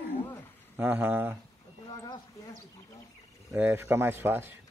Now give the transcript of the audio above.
Aham. É, fica mais fácil.